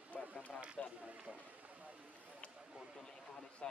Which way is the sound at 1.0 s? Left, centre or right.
Right.